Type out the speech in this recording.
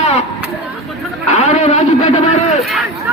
ఆరో రాజుపేట వారు.